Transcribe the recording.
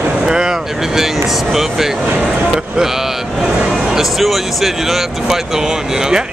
Yeah. Everything's perfect. It's true what you said, you don't have to fight the horn, you know? Yeah.